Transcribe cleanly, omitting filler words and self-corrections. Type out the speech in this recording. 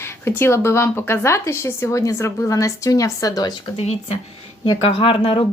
Хотіла би вам показати, що сьогодні зробила Настюня в садочку. Дивіться, яка гарна робота.